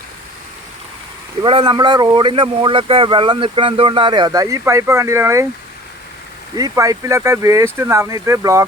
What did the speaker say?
ഇവിടെ നമ്മളെ റോഡിന്റെ മുകളിലൊക്കെ വെള്ളം നിൽക്കണ എന്തുകൊണ്ടാ അറിയോ? ഈ പൈപ്പ് കണ്ടില്ലേ നിങ്ങൾ? ഈ പൈപ്പിലൊക്കെ വേസ്റ്റ് നിറഞ്ഞിട്ട് ബ്ലോക്ക്.